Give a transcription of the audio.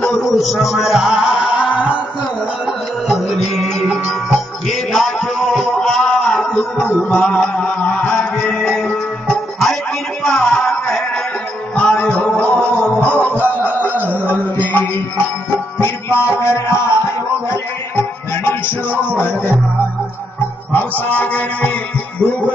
गुरु समराथ रे, ये राख्यो आ गुरु मागे। हर कृपा कर आयो भले, कृपा कर आयो भले, धणी सरोवर भवसागर में डूब।